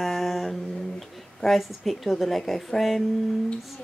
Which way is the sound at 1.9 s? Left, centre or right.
Centre.